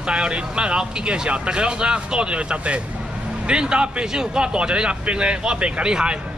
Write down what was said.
来予你，莫共我计较，大家拢知影，固定的10块。恁兜冰箱有够大一个共冰的，我袂共你害。